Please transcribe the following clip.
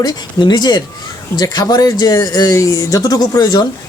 কিন্তু নিজের যে খাবারের যে এই যতটুকু প্রয়োজন।